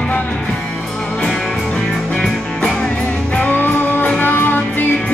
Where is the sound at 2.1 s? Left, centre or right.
Centre.